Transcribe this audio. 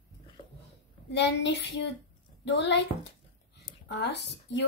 Then if you do like us, you